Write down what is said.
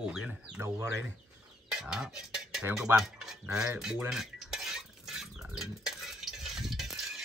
Ủ cái này, đầu vào đấy này. Đó, thấy không các bạn? Đấy, bu lên này. Lên.